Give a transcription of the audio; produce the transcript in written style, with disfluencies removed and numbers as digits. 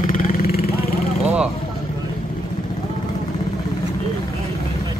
Ооба.